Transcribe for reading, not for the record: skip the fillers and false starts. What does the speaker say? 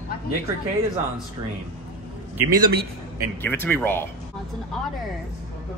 Nick Rekieta's on screen. Give me the meat and give it to me raw. It's an otter.